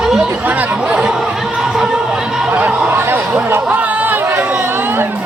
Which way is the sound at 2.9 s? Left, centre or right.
Right.